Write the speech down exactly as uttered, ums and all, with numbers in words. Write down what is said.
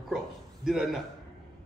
Cross. Did I not?